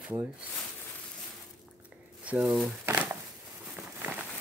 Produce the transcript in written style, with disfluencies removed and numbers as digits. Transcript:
Force. So.